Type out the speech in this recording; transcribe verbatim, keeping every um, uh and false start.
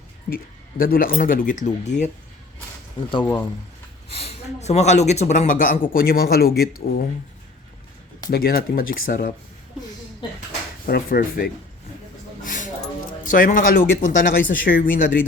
Gi- Dadula ko nagalugit-lugit. Ang tawang. So mga kalugit, sobrang maga ang kuko niyo mga kalugit. Oh. Lagyan natin magic sarap. Para perfect. So ay mga kalugit, punta na kayo sa Sherwin Ladrido.